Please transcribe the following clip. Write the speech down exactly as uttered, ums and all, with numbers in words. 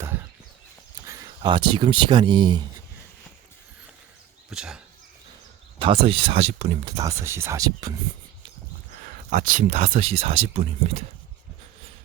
아, 지금 시간이 보자. 다섯 시 사십 분입니다. 다섯 시 사십 분. 아침 다섯 시 사십 분입니다.